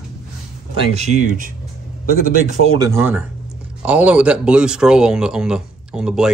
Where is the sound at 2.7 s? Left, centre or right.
Centre.